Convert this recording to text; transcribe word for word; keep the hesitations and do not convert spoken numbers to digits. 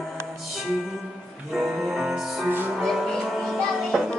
신 예수님.